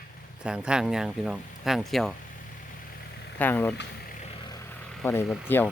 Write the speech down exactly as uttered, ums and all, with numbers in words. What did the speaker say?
สร้างทางยางพี่น้องทางเที่ยว ทางรถ พอได้รถเที่ยว